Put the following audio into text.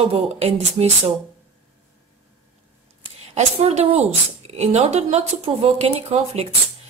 And dismissal. As for the rules, in order not to provoke any conflicts,